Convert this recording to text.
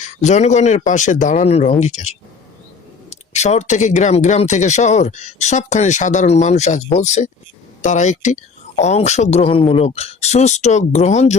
জনগণের পাশে দাঁড়ানোর অঙ্গীকার। শহর থেকে গ্রাম, গ্রাম থেকে শহর, সবখানে সাধারণ মানুষ আজ বলছে তারা একটি অংশগ্রহণমূলক, সুষ্ঠু, গ্রহণযোগ্য।